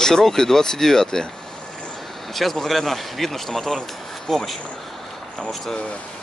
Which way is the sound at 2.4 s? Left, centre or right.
Centre.